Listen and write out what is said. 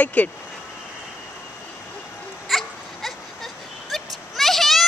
Like it. But my hair.